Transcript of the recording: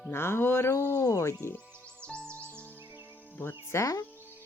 На городі. Бо це